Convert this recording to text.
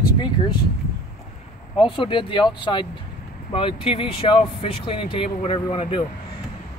Speakers. Also did the outside, well, TV shelf, fish cleaning table, whatever you want to do.